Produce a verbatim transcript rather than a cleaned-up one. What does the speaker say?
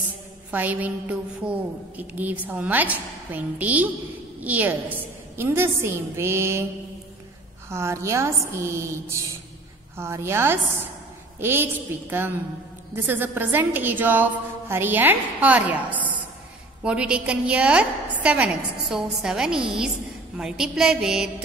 five into four, it gives how much? twenty years. In the same way, Harya's age, Harya's age become, this is the present age of Hari and Harya's. What we taken here? seven x. So seven is multiply with